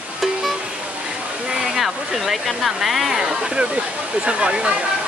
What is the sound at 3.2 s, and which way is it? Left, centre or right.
Speech, centre.